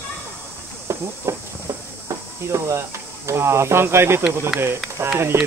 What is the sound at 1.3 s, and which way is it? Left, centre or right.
Speech, right.